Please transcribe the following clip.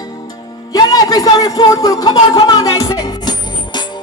Your life is very fruitful. Come on, come on, I say.